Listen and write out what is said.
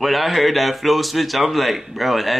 When I heard that flow switch, I'm like, bro, that